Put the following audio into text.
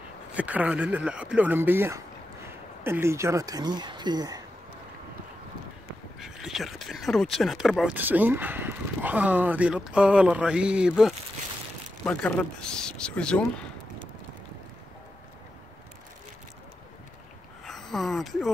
ذكرى للألعاب الأولمبية اللي جرت هني اللي جرت في النرويج سنة 94. وهذه الإطلالة الرهيبة، بقرب بس بسوي زوم. هذه.